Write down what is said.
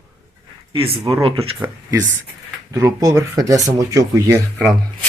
І звороточка із другого поверха для самотьоку є кран.